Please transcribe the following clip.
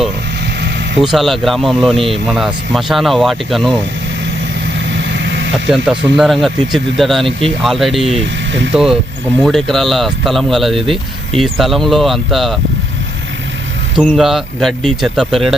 పూసాల గ్రామంలోని మన శ్మశాన వాటికను అత్యంత సుందరంగా తీర్చిదిద్దడానికి ఆల్రెడీ ఎంతో ఒక 3 ఎకరాల స్థలం గలది ఇది. ఈ స్థలంలో అంత తుంగ, గడ్డి, చెత్త పెరగడం.